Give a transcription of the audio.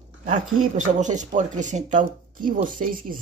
Aqui, pessoal, vocês podem acrescentar o que vocês quiserem.